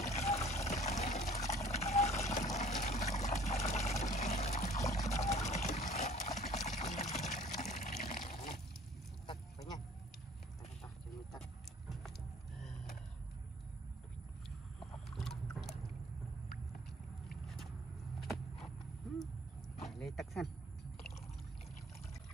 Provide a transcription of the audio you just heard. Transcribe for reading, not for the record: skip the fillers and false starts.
ទឹកវិញណាតោះជួយមួយទឹកលេទឹកសិន។